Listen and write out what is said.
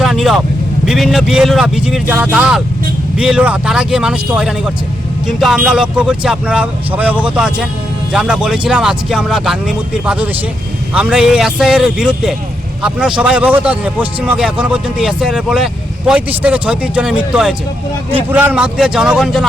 নীরব। বিভিন্ন বিএলওরা, বিজেপির যারা দালাল বিএলওরা, তারা গিয়ে মানুষকে হয়রানি করছে। কিন্তু আমরা লক্ষ্য করছি, আপনারা সবাই অবগত আছেন যে আমরা বলেছিলাম আজকে আমরা গান্ধী মূর্তির পাদদেশে আমরা এই এসআইআর এর বিরুদ্ধে, আপনারা সবাই অবগত আছেন যে পশ্চিমবঙ্গে এখনও পর্যন্ত এসআইআর এর ফলে 35 থেকে 36 জনের মৃত্যু হয়েছে। ত্রিপুরার মধ্যে জনগণ যেন